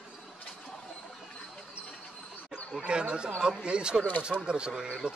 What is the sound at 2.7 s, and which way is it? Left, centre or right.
Speech, right.